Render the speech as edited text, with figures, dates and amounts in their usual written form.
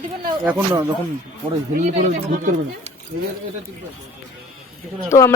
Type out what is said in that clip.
এখন না, যখন পরে হেললে পরে ঢুকতে পারবে না। তো আমরা।